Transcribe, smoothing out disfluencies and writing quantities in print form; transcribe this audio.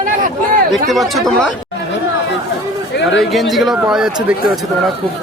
দেখতে পাচ্ছ তোমরা। আর এই গেঞ্জিগুলো পাওয়া যাচ্ছে, দেখতে পাচ্ছ তোমরা, খুব।